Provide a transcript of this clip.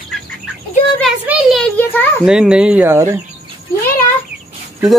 जो वैसे में ले लिया था। नहीं नहीं यार, ये रहा। किधर?